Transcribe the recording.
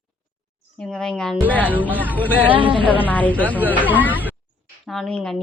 இவங்க தான் எங்கள் அண்ணன், அண்ணி. ரீசெண்டாக தான் மேரேஜ் ஆச்சு அவங்களுக்கு. நானும் எங்கள் அண்ணி.